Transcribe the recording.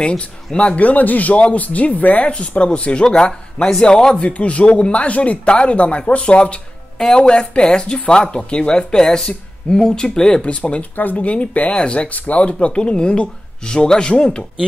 Uma gama de jogos diversos para você jogar, mas é óbvio que o jogo majoritário da Microsoft é o FPS de fato, ok? O FPS multiplayer, principalmente por causa do Game Pass, xCloud, para todo mundo jogar junto. E